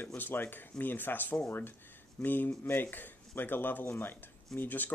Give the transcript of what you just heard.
It was like me in FastForward, me make like a level a night. Me just go